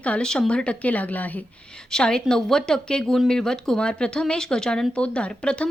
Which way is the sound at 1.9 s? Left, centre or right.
Centre.